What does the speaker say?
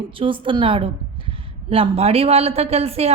చూస్తున్నాడు. లంబాడీ వాళ్ళతో కలిసి.